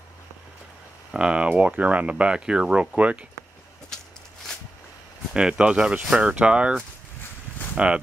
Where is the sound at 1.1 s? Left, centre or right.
Centre.